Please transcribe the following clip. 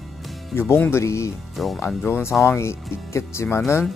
유봉들이 조금 안 좋은 상황이 있겠지만은